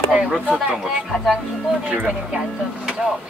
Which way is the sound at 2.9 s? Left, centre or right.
Centre.